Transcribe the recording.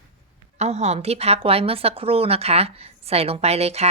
เอาหอมที่พักไว้เมื่อสักครู่นะคะ ใส่ลงไปเลยค่ะ